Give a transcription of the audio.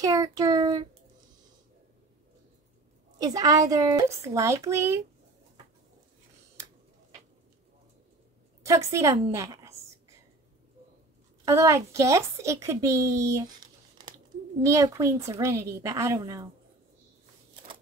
Character is either most likely Tuxedo Mask. Although I guess it could be Neo Queen Serenity, but I don't know.